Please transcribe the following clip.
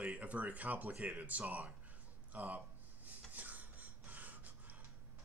A very complicated song.